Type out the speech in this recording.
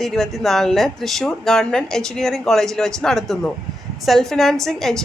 24-ന് Thrissur government engineering കോളേജിൽ വെച്ച് നടത്തുന്നു. Self financing.